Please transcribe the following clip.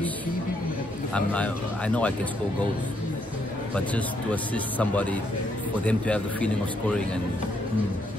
I know I can score goals, but just to assist somebody, for them to have the feeling of scoring and.